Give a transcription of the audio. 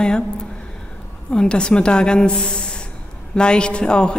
Ja. Und dass man da ganz leicht auch